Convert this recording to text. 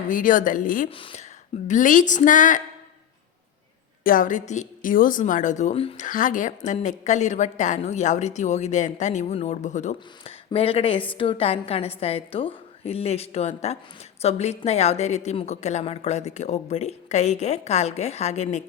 ವಿಡಿಯೋದಲ್ಲಿ ಬ್ಲೀಚ್ನ ಯಾವ ರೀತಿ ಯೂಸ್ ಮಾಡೋದು, ಹಾಗೆ ನನ್ನ ನೆಕ್ಕಲ್ಲಿರುವ ಟ್ಯಾನು ಯಾವ ರೀತಿ ಹೋಗಿದೆ ಅಂತ ನೀವು ನೋಡಬಹುದು. ಮೇಲ್ಗಡೆ ಎಷ್ಟು ಟ್ಯಾನ್ ಕಾಣಿಸ್ತಾ ಇತ್ತು, ಇಲ್ಲಿ ಎಷ್ಟು ಅಂತ. ಸೊ ಬ್ಲೀಚ್ನ ಯಾವುದೇ ರೀತಿ ಮುಖಕ್ಕೆಲ್ಲ ಮಾಡ್ಕೊಳ್ಳೋದಕ್ಕೆ ಹೋಗಬೇಡಿ. ಕೈಗೆ, ಕಾಲ್ಗೆ, ಹಾಗೆ ನೆಕ್.